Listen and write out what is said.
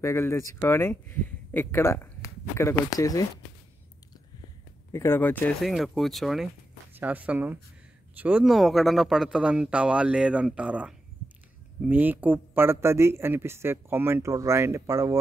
పేగులు తెచ్చుకొని ఇక్కడికి వచ్చేసి ఇంకా కూర్చొని చేస్తున్నాం. చూద్దాం ఒకటన్నా పడుతుందంటావా లేదంటారా? మీకు పడుతుంది అనిపిస్తే కామెంట్లో రాయండి, పడవు.